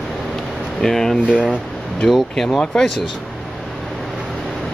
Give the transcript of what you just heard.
And dual cam lock vices.